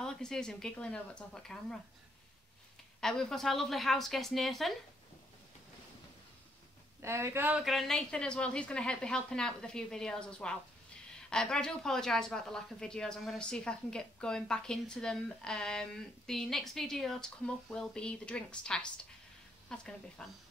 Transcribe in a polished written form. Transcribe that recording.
All I can see is him giggling over the top of camera. We've got our lovely house guest, Nathan. There we go, we've got a Nathan as well. He's going to be helping out with a few videos as well. But I do apologise about the lack of videos. I'm going to see if I can get going back into them. The next video to come up will be the drinks test. That's going to be fun.